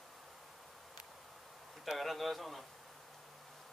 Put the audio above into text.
¿Sí está agarrando eso o no?